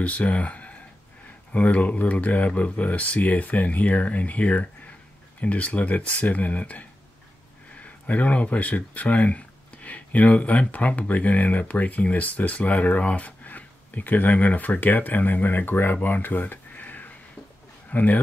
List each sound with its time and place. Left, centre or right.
0.0 s speech: left